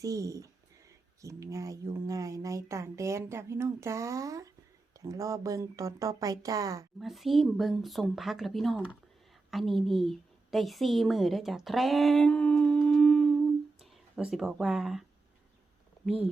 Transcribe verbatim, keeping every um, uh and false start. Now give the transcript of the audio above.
ซี่ กินง่ายอยู่ง่ายในต่างแดนจ้าพี่น้องจ้า จังรอเบิงตอนต่อไปจ้า มาซีมเบิงส้มผักแล้วพี่น้อง อันนี้นี่ได้สี่มื้อเด้อจ้าแทง เราสิบอกว่า มี